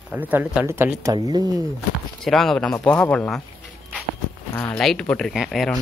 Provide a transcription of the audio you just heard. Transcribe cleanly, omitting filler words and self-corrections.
தள்ளு தள்ளு தள்ளு தள்ளு தள்ளு. சரி வாங்க நம்ம புகை போடலாம். லைட்டு போட்டிருக்கேன், வேறு ஒன்றும்.